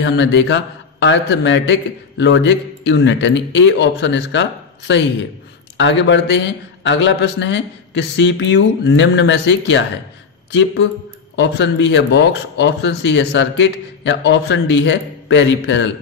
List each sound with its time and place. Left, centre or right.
0.0 s a man's voice: left
11.3 s a man's voice: left